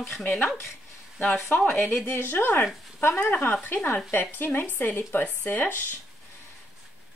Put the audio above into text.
Mais l'encre, dans le fond, elle est déjà pas mal rentrée dans le papier, même si elle n'est pas sèche.